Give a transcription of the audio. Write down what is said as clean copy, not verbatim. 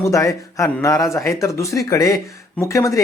समुदाय हा नाराज आहे. तर दुसरीकडे मुख्यमंत्री.